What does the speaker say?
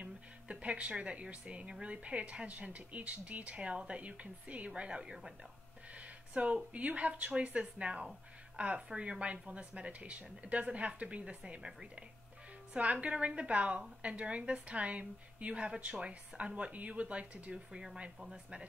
The picture that you're seeing and really pay attention to each detail that you can see right out your window. So you have choices now for your mindfulness meditation. It doesn't have to be the same every day. So I'm going to ring the bell, and during this time you have a choice on what you would like to do for your mindfulness meditation.